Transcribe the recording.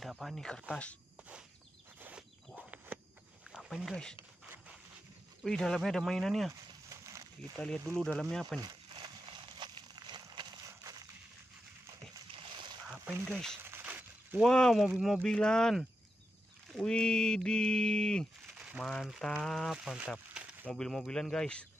Ada apa nih, kertas? Wah, apa ini guys? Wih, dalamnya ada mainannya. Kita lihat dulu dalamnya apa nih. Apa ini guys? Wow, mobil-mobilan. Widih, mantap, mantap. Mobil-mobilan guys.